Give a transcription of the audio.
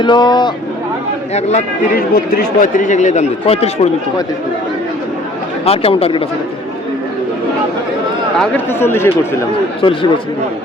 ছিল 1 লাখ 30, 32, 35 এগুলো দাম দিচ্ছে। 35 পর্যন্ত। 35 পর্যন্ত। আর কেমন টার্গেট আছে এটাতে? টার্গেট তো 40-এ করছিলাম। 40 করছিলাম।